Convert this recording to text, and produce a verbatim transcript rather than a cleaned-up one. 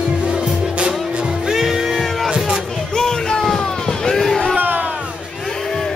¡Viva Tlacolula! ¡Viva!